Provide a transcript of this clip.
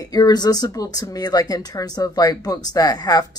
Irresistible to me, like in terms of like books that have